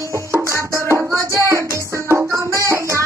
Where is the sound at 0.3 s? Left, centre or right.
Right.